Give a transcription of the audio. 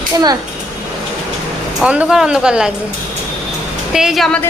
এমা অন্ধকার অন্ধকার লাগছে। তো এই যে আমাদের।